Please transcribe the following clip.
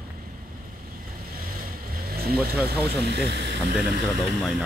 중고차를 사오셨는데 담배 냄새가 너무 많이 나.